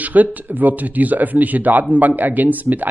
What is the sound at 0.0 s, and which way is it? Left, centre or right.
Speech, right.